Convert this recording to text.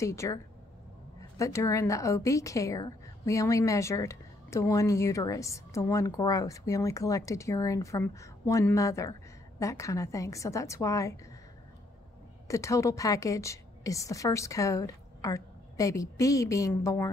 Procedure, but during the OB care, we only measured the one uterus, the one growth. We only collected urine from one mother, that kind of thing. So that's why the total package is the first code, our baby B being born.